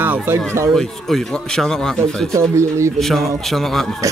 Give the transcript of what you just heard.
Now, thanks, Harry. Oi, oi, shall not like my face. Thanks for telling me you're leaving now. Shall not like my face.